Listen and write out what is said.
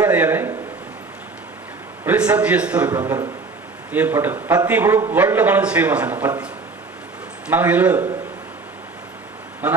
అని రీసెర్చ్ చేస్తారు ఇప్పుడు అందరూ. ఏ పంట పత్తి ఇప్పుడు వరల్డ్ మనకి ఫేమస్ అంట. పత్తి మనకు తెలియదు. మన